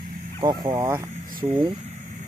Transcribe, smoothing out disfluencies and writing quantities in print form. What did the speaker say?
กขอสูง